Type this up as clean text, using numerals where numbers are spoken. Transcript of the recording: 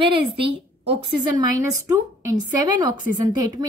Whereas the oxygen -2 and 7 oxygen, that means